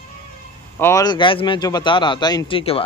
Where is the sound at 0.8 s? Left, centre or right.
Centre.